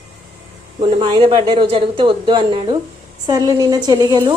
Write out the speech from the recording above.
మొన్న మా ఆయన బర్త్డే రోజు అడిగితే వద్దు అన్నాడు. సర్లే నిన్న శనగలు.